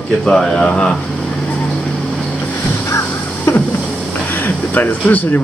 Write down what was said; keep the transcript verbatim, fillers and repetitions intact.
Китая, ага. Виталий, скажи что-нибудь.